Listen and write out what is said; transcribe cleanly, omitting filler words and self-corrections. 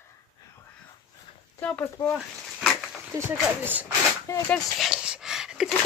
Ciao, boy. This I got this. I got this. I can take.